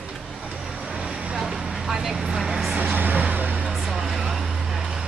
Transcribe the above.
Well, I make the final decision. I'm sorry. Okay.